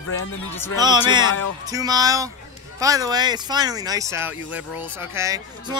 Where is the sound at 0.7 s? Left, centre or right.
Centre.